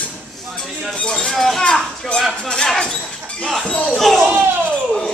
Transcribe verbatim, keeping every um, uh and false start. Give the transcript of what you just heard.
Come on, Jason, out of the corner. Let's go out, come on, out. Come on. Oh!